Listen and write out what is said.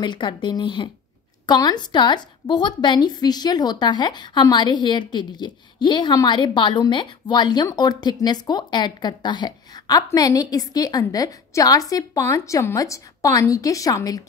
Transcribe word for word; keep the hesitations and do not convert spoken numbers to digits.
कर देने हैं। कॉर्न स्टार्च बहुत बेनिफिशियल होता है हमारे हेयर के लिए, ये हमारे बालों में वॉल्यूम और थिकनेस को ऐड करता है। अब मैंने इसके अंदर चार से पाँच चम्मच पानी के शामिल।